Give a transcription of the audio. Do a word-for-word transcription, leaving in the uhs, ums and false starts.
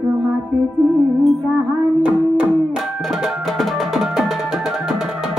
मातेची कहाणी.